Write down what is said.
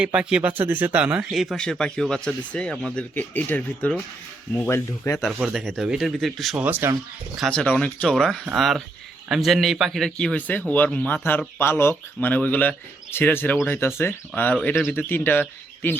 এই পাখি বাচ্চা দিছে তা না, এই পাশের পাখিও বাচ্চা দিছে। আমাদেরকে এটার ভিতরেও মোবাইল ঢোকায় তারপর দেখাইতে হবে। এটার ভিতরে একটু সহজ, কারণ খাঁচাটা অনেক চওড়া। আর আমি জানি না এই পাখিটা কি হয়েছে, ওর মাথার পালক মানে ওইগুলা ছিঁড়ে ছিঁড়ে উঠাইতেছে। আর এটার ভিতরে তিনটা।